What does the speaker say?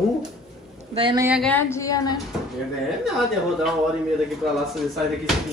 Daí não ia ganhar dia, né? Não ia ganhar nada, ia rodar 1h30 daqui pra lá, se você sai daqui.